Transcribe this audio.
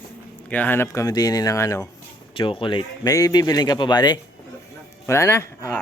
Kaya hanap kami din ng ano, chocolate. May bibiling ka pa ba, de? Wala na? Ah.